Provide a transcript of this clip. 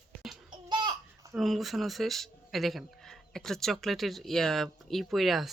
Room গুছানো শেষ। এই দেখেন একটা চকলেটের ই পইরা আছে।